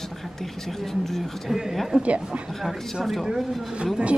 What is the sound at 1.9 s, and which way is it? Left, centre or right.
Speech, centre.